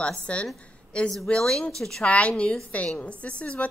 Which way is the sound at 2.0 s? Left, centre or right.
Left.